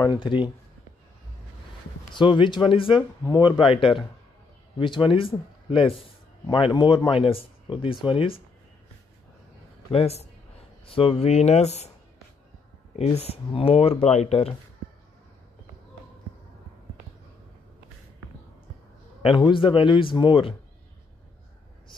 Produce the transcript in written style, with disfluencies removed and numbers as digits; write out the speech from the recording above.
3. So which one is more brighter, which one is less, more minus? So this one is less. So Venus is more brighter. And who is the value is more?